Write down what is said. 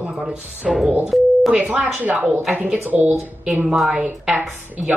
Oh my god, it's so old. Okay, it's not actually that old. I think it's old in my ex-young